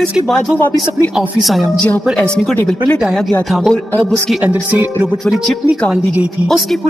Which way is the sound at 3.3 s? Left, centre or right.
Centre.